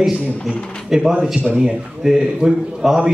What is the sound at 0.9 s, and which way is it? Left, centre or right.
A man's voice, centre.